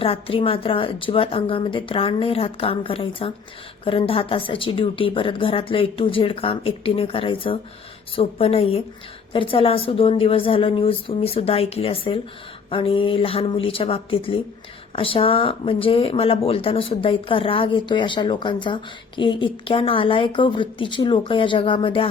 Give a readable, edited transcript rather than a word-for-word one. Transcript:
रात्री मात्र अजिबात अंगामध्ये त्राण नाही राहत काम करायचा, कारण 10 तासाची ड्युटी, परत घरातलं A to Z काम एकटीने करायचं सोपं नाही आहे. तर चला, असो, 2 दिवस झालं न्यूज तुम्ही सुद्धा ऐकली असेल आणि लहान मुलीच्या बाबतीतली. अशा म्हणजे मला बोलताना सुद्धा इतका राग येतोय अशा लोकांचा की इतक्या नालायक वृत्तीची लोक या जगामध्ये.